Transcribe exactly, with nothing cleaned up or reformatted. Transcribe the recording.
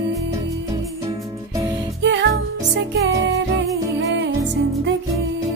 ये हमसे कह रही है जिंदगी।